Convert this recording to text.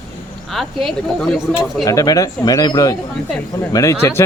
ఆ cake Christmas అంటే madam ఇప్పుడు మేడం ఈ చర్చ.